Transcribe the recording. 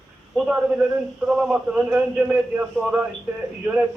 Bu darbelerin sıralamasının önce medya, sonra işte yönetim.